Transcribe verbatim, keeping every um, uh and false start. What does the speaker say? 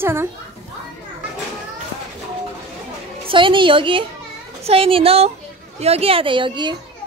괜찮아. 서연이 여기. 서연이 너 여기 해야 돼, 여기.